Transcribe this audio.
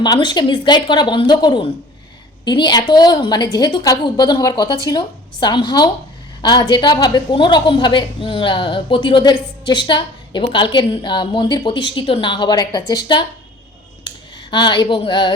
মানুষকে মিসগাইড করা বন্ধ করুন। তিনি এত মানে যেহেতু কালকে উদ্বোধন হওয়ার কথা ছিল, সামহাও যেটা ভাবে কোনো রকমভাবে প্রতিরোধের চেষ্টা এবং কালকে মন্দির প্রতিষ্ঠিত না হওয়ার একটা চেষ্টা এবং।